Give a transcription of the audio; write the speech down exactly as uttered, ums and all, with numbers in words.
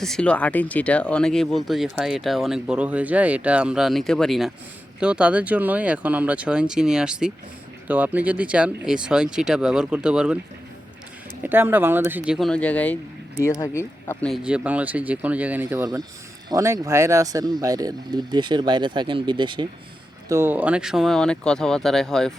ছিল আট ইঞ্চিটা, অনেকেই বলতো যে ভাই এটা অনেক বড় হয়ে যায়, এটা আমরা নিতে পারি না। তো তাদের জন্যই এখন আমরা ছয় ইঞ্চি নিয়ে আসছি। তো আপনি যদি চান এই ছয় ইঞ্চিটা ব্যবহার করতে পারবেন। এটা আমরা বাংলাদেশের যে কোনো জায়গায় দিয়ে থাকি, আপনি যে বাংলাদেশের যে কোনো জায়গায় নিতে পারবেন। অনেক ভাইয়েরা আছেন বাইরে, দেশের বাইরে থাকেন, বিদেশে, তো অনেক সময় অনেক কথাবার্তায় হয়।